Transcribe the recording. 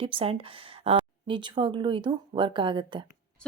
Tips and ನಿಜವಾಗ್ಲೂ ಇದು work ಆಗುತ್ತೆ.